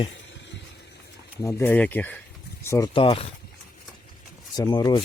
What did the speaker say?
На деяких сортах це мороз.